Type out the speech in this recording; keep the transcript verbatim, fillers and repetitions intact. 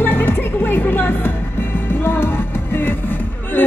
Let it take away from us. Long live.